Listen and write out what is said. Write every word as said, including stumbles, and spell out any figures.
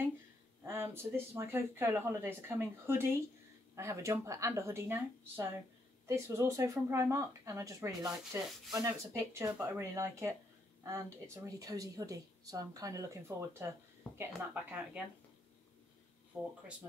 Um, so this is my Coca-Cola Holidays Are Coming hoodie. I have a jumper and a hoodie now. So this was also from Primark and I just really liked it. I know it's a picture, but I really like it, and it's a really cosy hoodie. So I'm kind of looking forward to getting that back out again for Christmas.